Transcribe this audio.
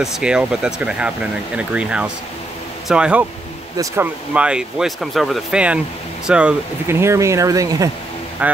Scale, but that's going to happen in a greenhouse. So I hope my voice comes over the fan. So if you can hear me and everything,